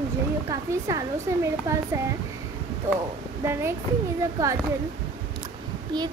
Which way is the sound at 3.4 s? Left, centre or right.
Centre.